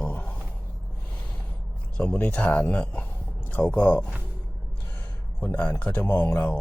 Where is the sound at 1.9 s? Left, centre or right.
Centre.